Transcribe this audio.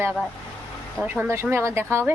আবার। তো সন্ধ্যার সময় আবার দেখা হবে।